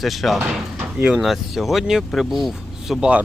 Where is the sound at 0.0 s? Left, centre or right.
Centre.